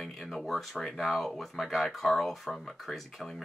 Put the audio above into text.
In the works right now with my guy Carl from Crazy Killing.